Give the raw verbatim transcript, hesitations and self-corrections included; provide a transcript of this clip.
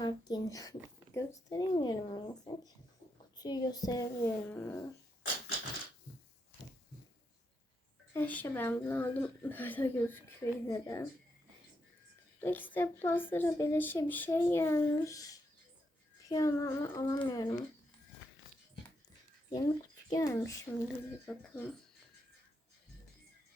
Yeni gösteremiyorum neyse. Kutuyu gösterebilirim ama. Arkadaşlar, ben bunu aldım. Böyle gözüküyor yine de. Next Plus'lara beleşe bir şey gelmiş. Piyano ama alamıyorum. Yeni kutu gelmiş şimdi, bir bakalım.